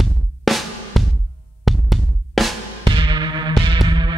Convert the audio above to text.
(no speech)